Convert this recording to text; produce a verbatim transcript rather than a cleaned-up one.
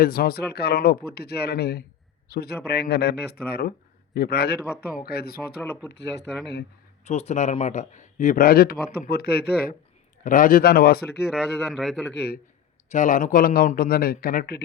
ఐదు సంవత్సరాల కాలంలో పూర్తి చేయాలని సూచనప్రాయంగా నిర్ణయిస్తున్నారు. ఈ ప్రాజెక్ట్ మొత్తం ఒక ఐదు సంవత్సరాలు పూర్తి చేస్తారని చూస్తున్నారన్నమాట. ఈ ప్రాజెక్ట్ మొత్తం పూర్తి అయితే రాజధాని వాసులకి, రాజధాని రైతులకి చాలా అనుకూలంగా ఉంటుందని కనెక్టివిటీ.